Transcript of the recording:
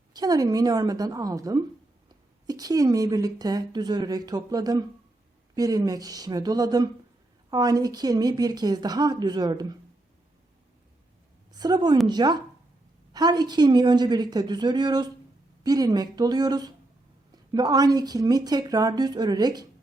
Kenar ilmeğini örmeden aldım. İki ilmeği birlikte düz örerek topladım. Bir ilmek şişime doladım. Aynı iki ilmeği bir kez daha düz ördüm. Sıra boyunca her iki ilmeği önce birlikte düz örüyoruz. Bir ilmek doluyoruz ve aynı iki ilmeği tekrar düz örerek.